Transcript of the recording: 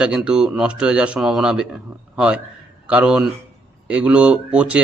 কিন্তু নষ্ট হয়ে যাওয়ার সম্ভাবনা হয়, কারণ এগুলো পচে।